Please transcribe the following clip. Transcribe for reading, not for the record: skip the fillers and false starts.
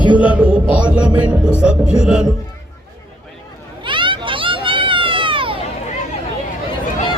సభ్యులను, పార్లమెంటు సభ్యులను.